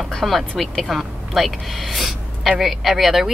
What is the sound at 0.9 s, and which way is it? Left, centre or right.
Speech, centre.